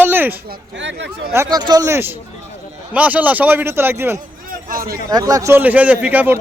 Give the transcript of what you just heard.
40, 1,40,000। মাশাল্লাহ, সবাই ভিডিওতে লাইক দিবেন। 1,40,000। এই যে পিক।